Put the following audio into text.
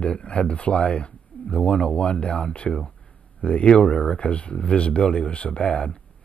Had to fly the 101 down to the Eel River because visibility was so bad.